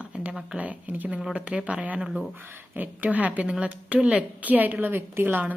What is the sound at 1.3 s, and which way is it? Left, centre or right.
A woman's voice, right.